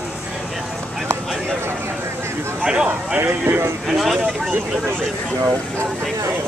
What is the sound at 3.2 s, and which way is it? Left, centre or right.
Speech, right.